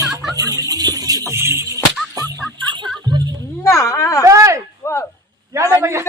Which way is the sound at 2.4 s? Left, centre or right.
Centre.